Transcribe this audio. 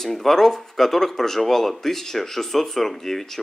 Дворов, в которых проживало 1649 человек.